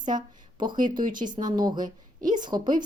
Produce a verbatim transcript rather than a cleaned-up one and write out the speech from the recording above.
Похитуючись на ноги, і схопився.